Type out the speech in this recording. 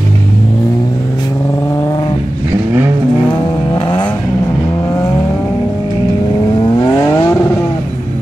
(no speech)